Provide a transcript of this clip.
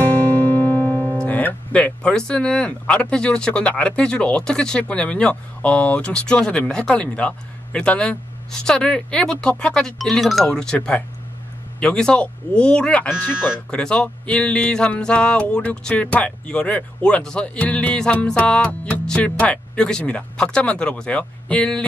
네, verse는 아르페지오로 칠 건데 아르페지오를 어떻게 칠 거냐면요, 좀 집중하셔야 됩니다. 헷갈립니다. 일단은 숫자를 1부터 8까지 1, 2, 3, 4, 5, 6, 7, 8. 여기서 5를 안 칠 거예요. 그래서 1, 2, 3, 4, 5, 6, 7, 8 이거를 5를 안 쳐서 1, 2, 3, 4, 6, 7, 8 이렇게 칩니다. 박자만 들어보세요. 1,